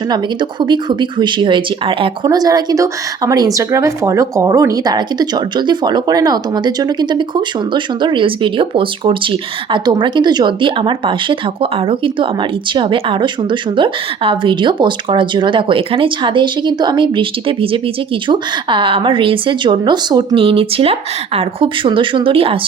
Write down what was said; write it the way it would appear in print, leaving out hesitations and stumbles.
জন্য আমি কিন্তু খুবই খুবই খুশি হয়েছি। আর এখনও যারা কিন্তু আমার ইনস্টাগ্রামে ফলো করোনি, তারা কিন্তু চটজলদি ফলো করে নাও। তোমাদের জন্য কিন্তু আমি খুব সুন্দর সুন্দর reels video post করছি। আর তোমরা কিন্তু যদি আমার পাশে থাকো, আরও কিন্তু আমার ইচ্ছে হবে আরও সুন্দর সুন্দর ভিডিও পোস্ট করার জন্য। দেখো, এখানে ছাদে এসে কিন্তু আমি বৃষ্টিতে ভিজে ভিজে কিছু আমার রিলসের জন্য শ্যুট নিয়ে নিচ্ছিলাম, আর খুব সুন্দর সুন্দরই আসছে।